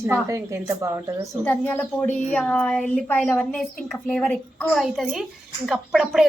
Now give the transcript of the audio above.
అంటే ఇంకెంత బాగుంటుందో. ధనియాల పొడి, ఎల్లిపాయలు అవన్నీ వేస్తే ఇంకా ఫ్లేవర్ ఎక్కువ అవుతుంది. ఇంకా అప్పుడప్పుడే.